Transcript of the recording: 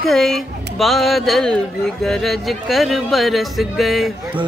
गई, बादल भी गरज कर बरस गए।